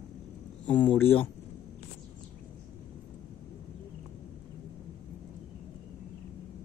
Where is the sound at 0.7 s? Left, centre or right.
Centre.